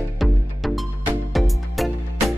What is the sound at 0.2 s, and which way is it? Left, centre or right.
Music, centre.